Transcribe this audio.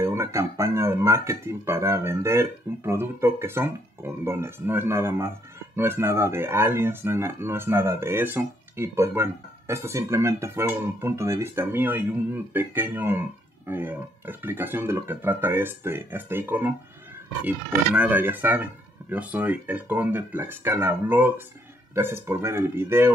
Una campaña de marketing para vender un producto que son condones. No es nada más, no es nada de aliens, no es nada de eso. Y pues bueno, esto simplemente fue un punto de vista mío y un pequeño explicación de lo que trata este icono. Y pues nada, ya saben, yo soy el Conde Tlaxcala Vlogs. Gracias por ver el video.